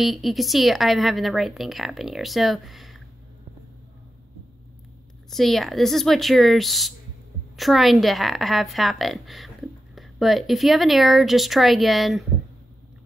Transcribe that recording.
You can see I'm having the right thing happen here. So yeah, this is what you're trying to have happen. But if you have an error, just try again.